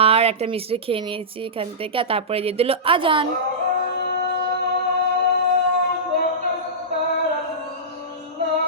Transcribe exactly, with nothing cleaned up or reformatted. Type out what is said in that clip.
আর একটা মিষ্টি খেয়ে নিয়েছি এখান থেকে। আর তারপরে দিয়ে দিল আজান।